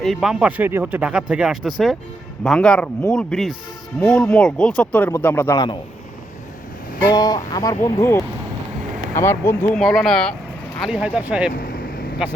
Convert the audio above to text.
এই বাম পাশে এটি হচ্ছে ঢাকা থেকে আসতেছে ভাঙ্গার মূল ব্রিজ, মূল মোড় গোল চত্বরের মধ্যে আমরা দাঁড়ানো। তো আমার বন্ধু মাওলানা আলী হায়দার সাহেব কাছে।